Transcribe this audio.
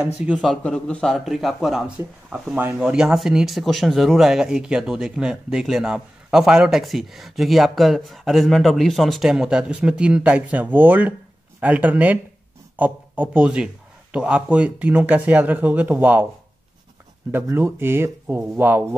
MCQ solve करोगे तो सारा ट्रिक आपको आराम से आपके माइंड में, और यहाँ से नीट से क्वेश्चन जरूर आएगा, एक या दो देख लेना आप। अब फाइलोटैक्सी जो कि आपका arrangement of leaves on stem होता है, तो इसमें तीन टाइप्स हैं, world, alternate, opposite. तो आपको तीनों कैसे याद रखोगे, तो वाव, WAO, wow.